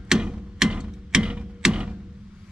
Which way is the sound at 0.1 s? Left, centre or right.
Centre.